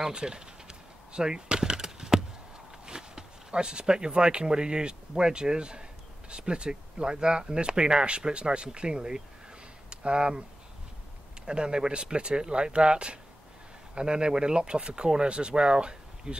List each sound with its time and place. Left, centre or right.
0.1 s chop: right
2.9 s speech: right
11.4 s speech: right